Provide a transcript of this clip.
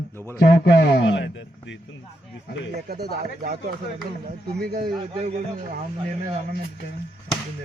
चौकार. आणि एखादा जातो असं पण तुम्ही काय ते हा निर्णय झाला नाही तिथे.